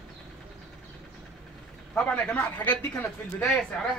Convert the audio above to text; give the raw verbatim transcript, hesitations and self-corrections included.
طبعا يا جماعة الحاجات دي كانت في البداية سعرها.